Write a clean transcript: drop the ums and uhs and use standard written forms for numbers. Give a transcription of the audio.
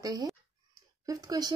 हैं। Fifth question.